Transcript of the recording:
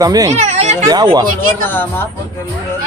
También. De agua. Nada más porque.